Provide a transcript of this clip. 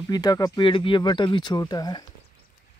पपीता का पेड़ भी है बट अभी छोटा है।